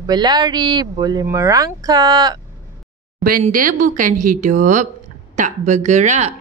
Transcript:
Berlari, boleh merangkak. Benda bukan hidup, tak bergerak.